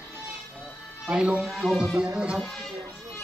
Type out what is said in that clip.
ไปลงทะเบียนด้วยครับ